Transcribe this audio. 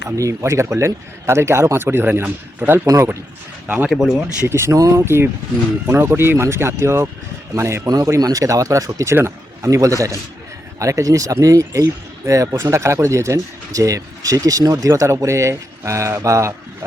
আপনি অস্বীকার করলেন, তাদেরকে আরও 5 কোটি ধরে নিলাম, টোটাল 15 কোটি। তা আমাকে বলুন, শ্রীকৃষ্ণ কি 15 কোটি মানুষকে আত্মীয়, মানে 15 কোটি মানুষকে দাওয়াত করার শক্তি ছিল না আপনি বলতে চাইছেন? আরেকটা জিনিস, আপনি এই প্রশ্নটা খাড়া করে দিয়েছেন যে শ্রীকৃষ্ণ দৃঢ়তার উপরে বা